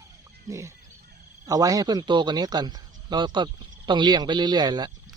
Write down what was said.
นี่ เอาไว้ให้เพื่อนโตกว่านี้ก่อนเราก็ต้องเลี้ยงไปเรื่อยๆแล้ว